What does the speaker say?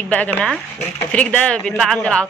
بقى يا جماعة، الفريك ده بيتباع عند.